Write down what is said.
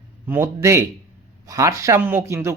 মধ্যে ভারসাম্য কিন্তু।